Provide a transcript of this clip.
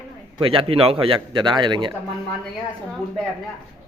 เผื่อญาติพี่น้องเขาอยากจะได้อะไรเงี้ย จะมันๆอย่างเงี้ยสมบูรณ์แบบเนี้ย